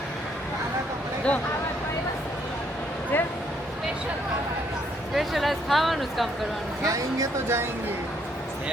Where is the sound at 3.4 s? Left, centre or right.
Centre.